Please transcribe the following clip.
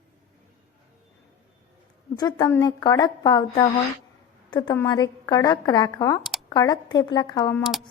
જો તમને કડક ભાવતા હોય તો તમારે કડક રાખવા, કડક થેપલા ખાવામાં.